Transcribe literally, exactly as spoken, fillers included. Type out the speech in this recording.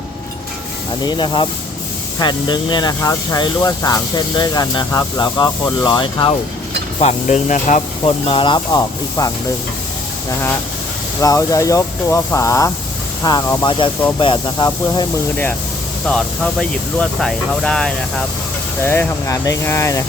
อันนี้นะครับ แผ่นหนึ่งเนี่ยนะครับ ใช้ลวดสามเส้นด้วยกันนะครับ แล้วก็คนร้อยเข้าฝั่งหนึ่งนะครับ คนมารับออกอีกฝั่งหนึ่ง นะฮะ เราจะยกตัวฝาห่างออกมาจากตัวแบบนะครับ เพื่อให้มือเนี่ยสอดเข้าไปหยิบลวดใส่เข้าได้นะครับ จะได้ทำงานได้ง่ายนะ